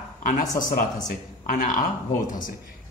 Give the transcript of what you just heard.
આના સસરા થશે, આના આ વહુ થશે.